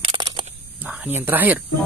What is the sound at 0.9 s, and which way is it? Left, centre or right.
Speech, centre.